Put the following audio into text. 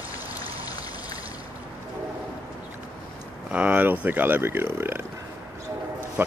I don't think I'll ever get over that.